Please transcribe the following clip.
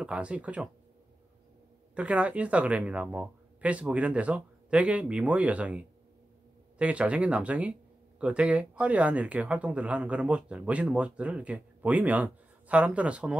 가능성이 크죠. 특히나 인스타그램이나 뭐 페이스북 이런 데서 되게 미모의 여성이, 되게 잘생긴 남성이 그 되게 화려한 이렇게 활동들을 하는 그런 모습들, 멋있는 모습들을 이렇게 보이면 사람들은 선호.